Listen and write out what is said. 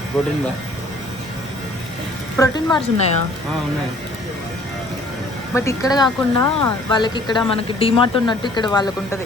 Protein bar. Protein bars ఉన్నాయా? ఉన్నాయి. But ఇక్కడ కాకుండా వాళ్ళకి ఇక్కడ మనకి డిమార్ట్ ఉన్నట్టు ఇక్కడ వాళ్ళకు ఉంటుంది.